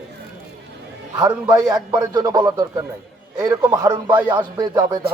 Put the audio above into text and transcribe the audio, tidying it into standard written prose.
হারুন ভাই একবারের জন্য বলার দরকার নাই, এরকম হারুন ভাই আসবে যাবে।